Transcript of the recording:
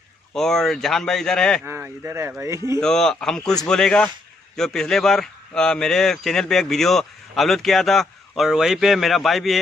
और जहान भाई इधर है। हाँ, इधर है भाई। तो हम कुछ बोलेगा, जो पिछले बार मेरे चैनल पे एक वीडियो अपलोड किया था और वहीं पे मेरा भाई भी है।